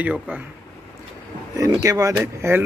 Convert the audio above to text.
का। इनके बाद एक हेलो।